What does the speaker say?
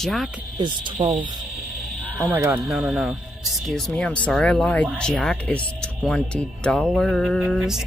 Jack is 12. Oh my God, no, no, no. Excuse me, I'm sorry I lied. Jack is $20.